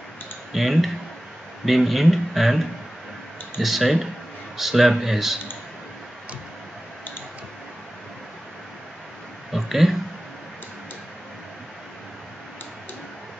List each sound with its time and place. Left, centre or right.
0.5 s speech: centre
3.6 s speech: centre
9.5 s a sound: centre